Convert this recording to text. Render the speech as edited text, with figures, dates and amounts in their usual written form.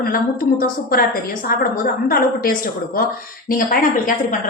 நல்லா முத்து முத்தாக சூப்பராக தெரியும். சாப்பிடும்போது அந்த அளவுக்கு டேஸ்ட்டை கொடுக்கும். நீங்கள் பைனாப்பிள் கேசரி பண்ணுற.